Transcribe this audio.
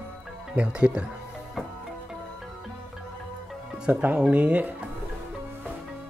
แนวทิศอ่ะ ส่วนพระองค์นี้